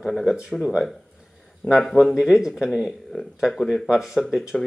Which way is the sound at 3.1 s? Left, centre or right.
Centre.